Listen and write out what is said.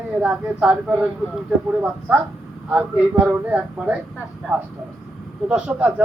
এর আগে চারবার হয়েছিল দুইটা করে বাচ্চা, আর এইবার হলে একবারে পাঁচটা বাচ্চা। তো দর্শক, আজ।